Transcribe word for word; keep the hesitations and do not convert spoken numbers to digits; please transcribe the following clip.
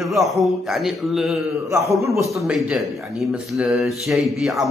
راحوا يعني راحوا للوسط الميدان، يعني مثل شايبي.